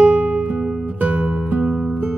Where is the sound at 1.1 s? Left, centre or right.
Centre.